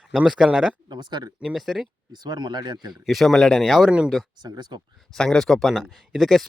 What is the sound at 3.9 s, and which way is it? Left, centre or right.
Speech, centre.